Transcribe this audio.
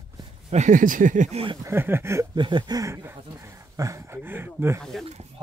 네. 네.